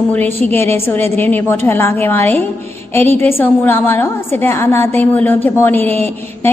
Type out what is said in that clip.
မှုတွေရှိခဲ့တယ်ဆိုတဲ့သတင်းတွေပေါ်ထွက်လာခဲ့ပါတယ်။အဲဒီတွေ့ဆုံမှုတော်မှာတော့စစ်တပ်အာဏာသိမ်းမှုလွန်ဖြစ်ပေါ်နေတဲ့